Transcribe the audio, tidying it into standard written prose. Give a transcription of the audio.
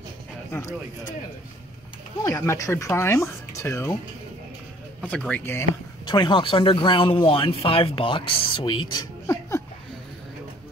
Well, I got Metroid Prime 2. That's a great game. Tony Hawk's Underground 1, $5. Sweet.